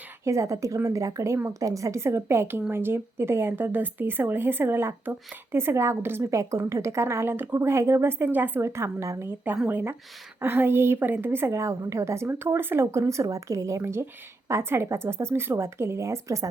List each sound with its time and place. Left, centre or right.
0.3 s a woman's voice: right
8.6 s a woman's voice: right